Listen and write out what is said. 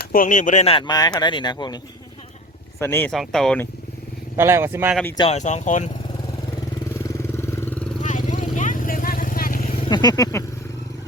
พวกนี้บ่ได้นัดหมายเขาได้นี่นะพวกนี้ สนี่สองโตนี่ ตอนแรกว่าสิมากับอีจอยสองคน ถ่ายได้ยังเลยมากัน